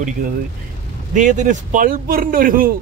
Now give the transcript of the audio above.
ഓടിക്കുന്നത്. അദ്ദേഹത്തിന് സ്പൾബറിന്റെ ഒരു